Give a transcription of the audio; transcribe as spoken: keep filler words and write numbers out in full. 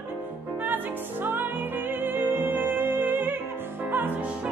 As exciting as a